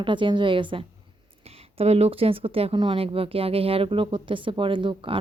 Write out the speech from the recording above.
Change হয়ে গেছে। তবে লুক চেঞ্জ করতে এখনও অনেক বাকি। আগে হেয়ারগুলো করতেছে, পরে লুক।